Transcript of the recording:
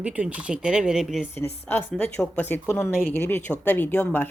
Bütün çiçeklere verebilirsiniz. Aslında çok basit. Bununla ilgili birçok da videom var.